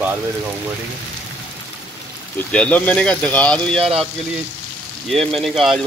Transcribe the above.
बाद में दिखाऊंगा, ठीक है। तो चलो मैंने कहा दिखा दूँ यार आपके लिए, ये मैंने कहा आज।